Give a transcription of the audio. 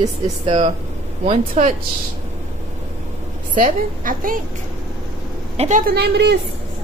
This is the OneTouch 7, I think. Ain't that the name of this?